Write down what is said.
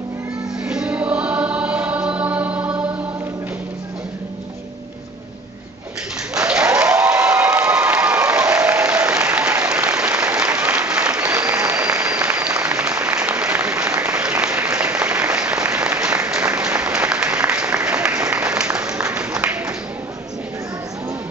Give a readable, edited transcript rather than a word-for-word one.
To all.